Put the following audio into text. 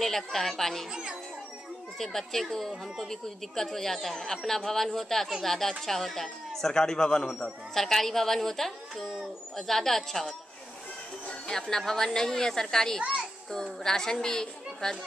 लगता है पानी, उससे बच्चे को हमको भी कुछ दिक्कत हो जाता है। अपना भवन होता तो ज़्यादा अच्छा होता। सरकारी भवन होता तो। सरकारी भवन होता तो ज़्यादा अच्छा होता। अपना भवन नहीं है सरकारी तो राशन भी।